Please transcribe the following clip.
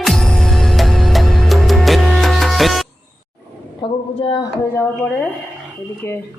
ঠাকুর পূজা হয়ে যাওয়ার পরে এদিকে।